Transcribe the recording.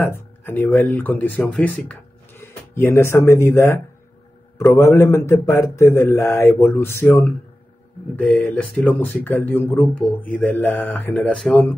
A nivel condición física. Y en esa medida, probablemente parte de la evolución del estilo musical de un grupo y de la generación.